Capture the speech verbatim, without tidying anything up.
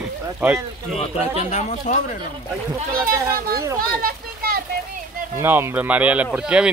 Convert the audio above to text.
Ay. Nosotros aquí andamos sobre, Ramón. Hay unos que las dejan ir, hombre. No, hombre, Mariela, ¿por qué?